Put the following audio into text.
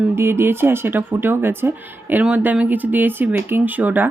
দিয়ে দিয়েছি আর সেটা ফুটেও গেছে। এর মধ্যে আমি কিছু দিয়েছি বেকিং সোডা।